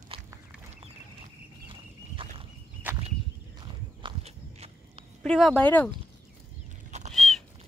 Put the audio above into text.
இப்படி வா பைரவ்.